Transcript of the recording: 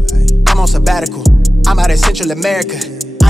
I'm on sabbatical. I'm out in Central America. I